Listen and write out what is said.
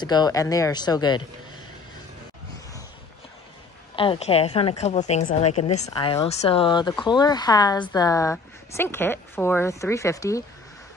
Ago, and they are so good. Okay, I found a couple things I like in this aisle. So the Kohler has the sink kit for $3.50.